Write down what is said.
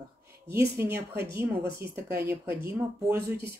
Если необходимо, у вас есть такая необходимость, пользуйтесь.